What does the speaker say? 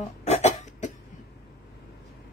(no speech)